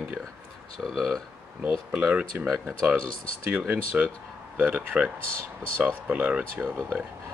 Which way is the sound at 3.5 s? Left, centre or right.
Right.